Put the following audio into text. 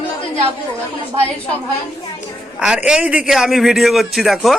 আর এই দিকে আমি ভিডিও করছি, দেখো।